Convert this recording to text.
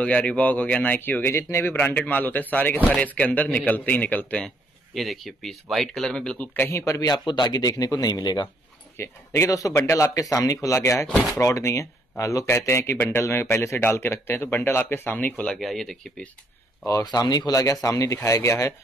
हो गया, रिबॉक हो गया, नाइकी हो गया, जितने भी ब्रांडेड माल होते हैं सारे के सारे इसके अंदर निकलते ही निकलते हैं। ये देखिए piece white colour में बिल्कुल कहीं पर भी आपको दागी देखने को नहीं मिलेगा। देखिए दोस्तों, बंडल आपके सामने खोला गया है, कोई फ्रॉड नहीं है। लोग कहते हैं कि बंडल में पहले से डाल के रखते हैं, तो बंडल आपके सामने ही खोला गया है। ये देखिए पीस, और सामने ही खोला गया, सामने दिखाया गया है।